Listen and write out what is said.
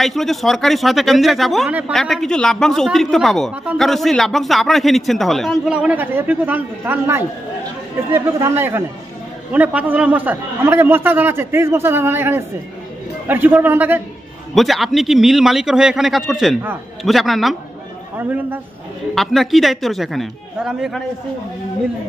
চাইছিল যে সরকারি সহায়তা কেন্দ্রে যাব, একটা কিছু লাভ্যাংশ অতিরিক্ত পাবো, কারণ সেই লাভ্যাংশ আপনারা খেয়ে নিচ্ছেন। তাহলে পাতান ধুলা অনেক আছে, এপিকো ধান নাই, এপিকো ধান নাই এখানে, অনেক পাতা ধুলার মশা। আমার কাছে মশা ধান আছে, 23 বস্তা ধান এখানে এসছে। আর কি করবো ধানটাকে? বলছে আপনি কি মিল মালিকের হয়ে এখানে কাজ করছেন? হ্যাঁ। বলছে আপনার নাম? আমার মিলন দাস। আপনার কি দায়িত্ব রয়েছে এখানে? স্যার আমি এখানে এসেছি মিল।